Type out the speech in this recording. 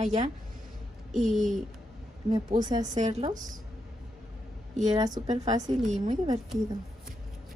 Allá y me puse a hacerlos y era súper fácil y muy divertido.